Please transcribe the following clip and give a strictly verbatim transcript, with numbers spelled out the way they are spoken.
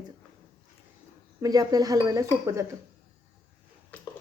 म्हणजे आपल्याला हलवायला सोपं जातं.